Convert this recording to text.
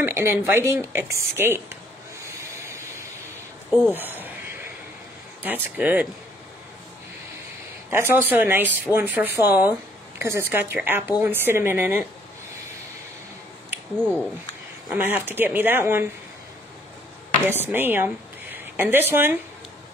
And inviting escape. Ooh, that's good. That's also a nice one for fall because it's got your apple and cinnamon in it. Ooh, I might have to get me that one. Yes, ma'am. And this one,